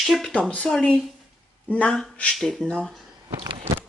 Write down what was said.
Szczyptą soli na sztywno.